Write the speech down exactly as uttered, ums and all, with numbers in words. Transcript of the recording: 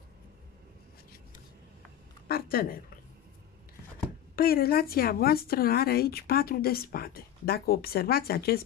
Partenerul. Păi relația voastră are aici patru de spade. Dacă observați acest